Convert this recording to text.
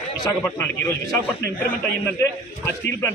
విశాఖపట్నానికి. ఈరోజు విశాఖపట్నం ఇంప్రూవ్మెంట్ అయ్యిందంటే ఆ స్టీల్ ప్లాంట్.